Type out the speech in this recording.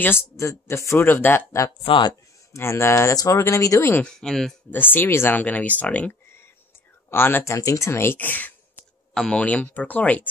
Just the fruit of that thought. And that's what we're going to be doing in the series that I'm going to be starting on attempting to make ammonium perchlorate.